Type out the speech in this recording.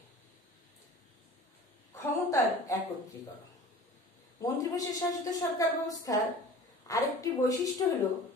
ক্ষমতার একত্রীকরণ। মন্ত্রিপরিষদ শাসিত সরকার ব্যবস্থার আরেকটি বৈশিষ্ট্য হল